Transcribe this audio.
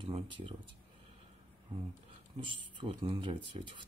Демонтировать. Вот. Ну что вот мне нравится у этих.